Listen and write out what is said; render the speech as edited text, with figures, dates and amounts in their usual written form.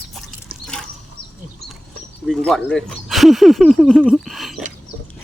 วิ่งว่อนเลย